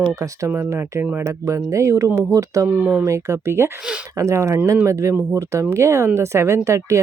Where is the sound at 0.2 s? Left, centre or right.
Right.